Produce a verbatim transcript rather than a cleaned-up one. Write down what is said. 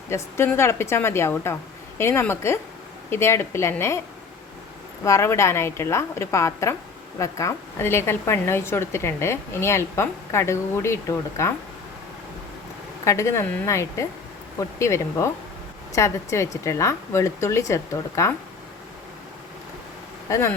Just ഒന്ന് തിളപ്പിച്ചാൽ മതിയാവും കേട്ടോ. ഇനി നമുക്ക് ഇതേ അടുപ്പിൽ തന്നെ വറവിടാനായിട്ടുള്ള ഒരു പാത്രം വെക്കാം. അതിലേക്ക് അല്പം എണ്ണ ഒഴിച്ച് കൊടുത്തിട്ടുണ്ട്. ഇനി അല്പം കടുക് കൂടി ഇട്ട് കൊടുക്കാം. കടുക് നന്നായിട്ട് പൊട്ടി വരുമ്പോൾ ചതച്ച് വെച്ചിട്ടുള്ള വെളുത്തുള്ളി ചേർത്ത് കൊടുക്കാം. അത്.